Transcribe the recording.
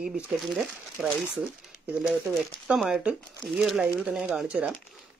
ഈ ബിസ്ക്കറ്റിന്റെ പ്രൈസ് ഇതിന്റെ അകത്ത് വ്യക്തമായിട്ട് ഈ ഒരു ലൈവിൽ തന്നെ ഞാൻ കാണിച്ചു തരാം.